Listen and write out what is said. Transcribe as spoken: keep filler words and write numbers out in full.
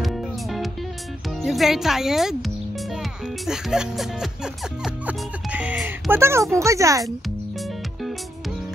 You're very tired? Yeah. Ba't nakaupo ka dyan?